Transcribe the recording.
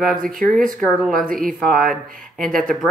Above the curious girdle of the ephod, and that the